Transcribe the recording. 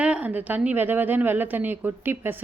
அந்த தண்ணி வெத வெதன்னு வெள்ளை தண்ணியை கொட்டி.